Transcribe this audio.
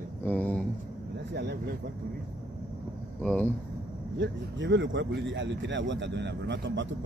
Là, si Alain voulait vendre pour lui. Je vais le croire pour lui dire, ah, le terrain où on t'a donné là, vraiment ton bateau.